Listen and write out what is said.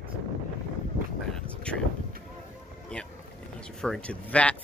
That is a tramp. Yeah, he's referring to that.